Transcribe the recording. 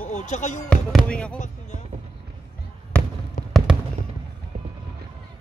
Oo, tsaka yung Tutuwing ako. Niya.